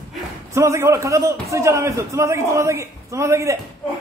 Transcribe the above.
つま先、ほら、かかとついちゃダメですよ。つま先、つま先、つま先で。